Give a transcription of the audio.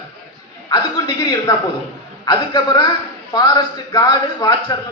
அதுக்கும் டிகிரி இருந்தா போதும். அதுக்கப்புறம் ஃபாரஸ்ட் கார்டு வாட்சர்னு.